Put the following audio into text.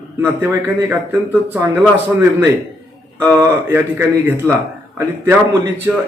नातेवाईकांनी एक अत्यंत चांगला असा निर्णय या ठिकाणी घेतला आणि त्या मुलीचं.